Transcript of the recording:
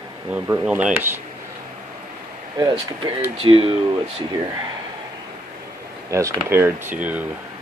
Burnt real nice. As compared to, let's see here, as compared to